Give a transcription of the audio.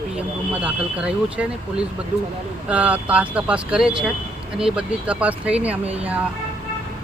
PM રૂમમાં દાખલ કરાયું છે અને પોલીસ બધું તપાસ કરે છે અને એ બધી તપાસ થઈને અમે અહીંયા.